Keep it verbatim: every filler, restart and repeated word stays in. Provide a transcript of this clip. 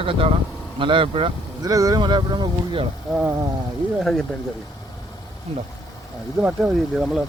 ചാടാം. മലയാലപ്പുഴ ഇതിലെ കയറി മലയാലപ്പുഴ നമ്മൾ കുറുകി ചാടാം. ആ, ഈ വഴി ഇപ്പം എനിക്കറിയാം. ഉണ്ടോ? ആ, ഇത് മറ്റേ വഴിയില്ലേ നമ്മൾ?